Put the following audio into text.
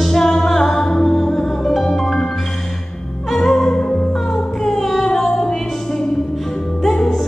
Chama. Eu que era triste.